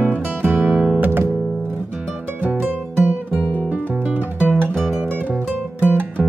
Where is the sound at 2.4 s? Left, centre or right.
Right.